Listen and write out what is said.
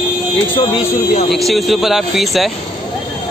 120 रुपया. 120 रुपयाला हा पीस आहे.